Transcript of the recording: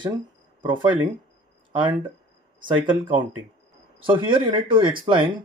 Profiling and cycle counting. So here you need to explain.